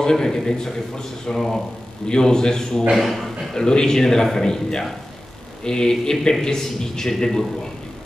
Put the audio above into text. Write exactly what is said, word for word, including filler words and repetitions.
Perché penso che forse sono curiose sull'origine della famiglia e, e perché si dice De Burgondi.